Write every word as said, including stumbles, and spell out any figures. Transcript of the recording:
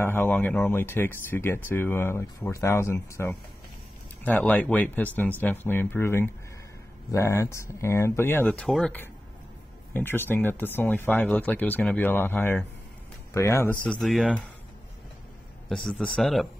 How long it normally takes to get to uh, like four thousand. So that lightweight piston's definitely improving that. And but yeah, the torque, interesting that this only five. It looked like it was gonna be a lot higher. But yeah, this is the uh, this is the setup.